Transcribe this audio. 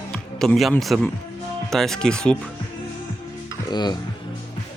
Том-ям — це тайський суп.